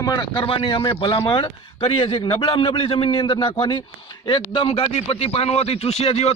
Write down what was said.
કરવાની અમે ભલામણ કરીએ છીએ. નબળામાં નબળી જમીનની અંદર નાખવાની, એકદમ ગાદીપતિ પાન હોવાથી ચૂસિયા જીવાત.